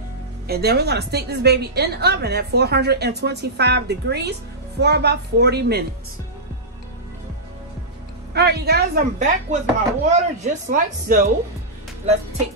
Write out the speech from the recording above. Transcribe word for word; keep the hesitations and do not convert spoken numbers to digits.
And then we're gonna stick this baby in the oven at four hundred twenty-five degrees for about forty minutes. All right, you guys, I'm back with my water just like so. Let's take